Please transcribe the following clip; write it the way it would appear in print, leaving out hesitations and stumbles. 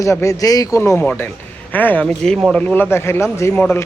যাবে যেই কোনো মডেল। হ্যাঁ, আমি যেই মডেলগুলো দেখাইলাম, যেই মডেল।